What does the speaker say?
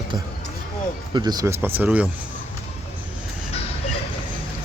Ludzie sobie spacerują.